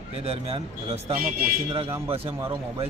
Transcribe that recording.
તે દરમિયાન રસ્તામાં કોસિંદ્રા ગામ પાસે મારો મોબાઈલ.